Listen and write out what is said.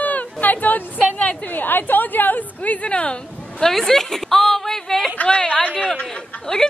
I told you, send that to me. I told you I was squeezing them. Let me see. Oh, wait, babe. Wait, I do. Look at